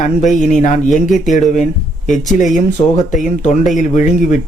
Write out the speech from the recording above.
அன்பை இனி நான் எங்கே தேடுவேன்? எச்சிலையும் சோகத்தையும் தொண்டையில் விழுங்கிவிட்டு.